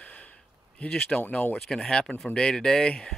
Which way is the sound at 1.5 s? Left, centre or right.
Centre.